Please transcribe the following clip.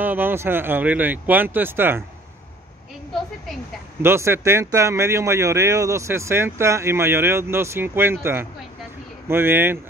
Vamos a abrirle. ¿Cuánto está? En 270. 270, medio mayoreo 260 y mayoreo 250. 250, así es. Muy bien.